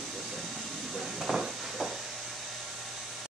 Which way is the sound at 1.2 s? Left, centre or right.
Centre.